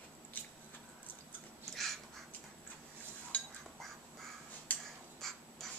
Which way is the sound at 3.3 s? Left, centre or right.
Left.